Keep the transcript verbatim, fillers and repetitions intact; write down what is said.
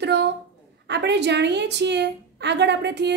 મિત્રો, આપણે જાણીએ છીએ, આગળ આપણે થિયરી.